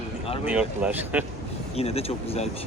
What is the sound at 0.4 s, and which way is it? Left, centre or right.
Speech, centre.